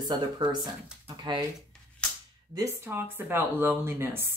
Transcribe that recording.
This other person, okay? This talks about loneliness.